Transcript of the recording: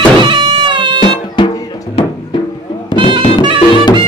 (no speech)